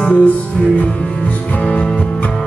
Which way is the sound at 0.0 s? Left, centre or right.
Left.